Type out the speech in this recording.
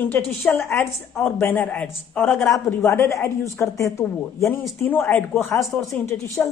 Interstitial ads और banner ads, और अगर आप rewarded add use करते हैं तो वो, यानी इस तीनों ऐड को खास तौर से इंटरस्टिशियल।